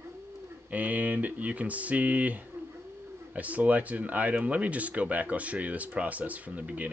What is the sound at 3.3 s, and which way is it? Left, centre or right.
Speech, right.